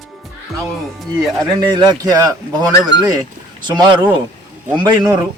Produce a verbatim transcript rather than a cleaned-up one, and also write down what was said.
ನಾವು ಈ ಅರಣ್ಯ ಇಲಾಖೆಯ ಭವನದಲ್ಲಿ ಸುಮಾರು ಒಂಬೈನೂರು.